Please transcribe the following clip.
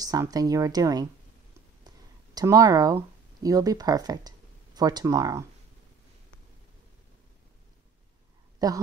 Something you are doing. Tomorrow, you will be perfect for tomorrow. The